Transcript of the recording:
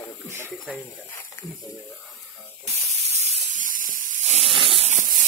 Nanti saya ini kan.